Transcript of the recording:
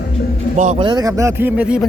บอกไปเลยนะครับเด้อทีมเวที